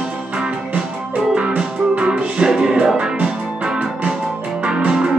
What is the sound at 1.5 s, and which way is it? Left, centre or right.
Music, right.